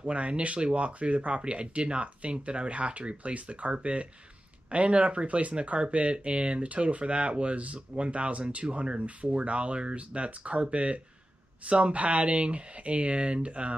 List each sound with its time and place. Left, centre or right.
0.0 s speech: right
8.6 s speech: right